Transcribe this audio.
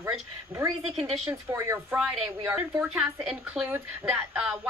Breezy conditions for your Friday. We are forecast includes that.